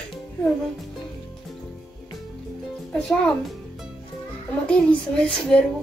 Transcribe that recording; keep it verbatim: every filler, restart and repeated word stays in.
Pessoal, é uma delícia, mas espero.